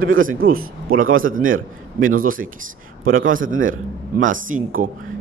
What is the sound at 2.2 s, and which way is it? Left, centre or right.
Speech, right.